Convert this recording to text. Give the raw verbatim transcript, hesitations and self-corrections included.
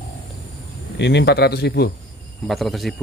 Ini empat ratus ribu. empat ratus ribu.